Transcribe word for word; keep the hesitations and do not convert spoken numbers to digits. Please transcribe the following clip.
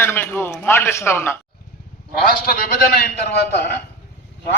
నేను మీకు మాటిస్తా ఉన్నా. రాష్ట్ర విభజన అయిన తర్వాత.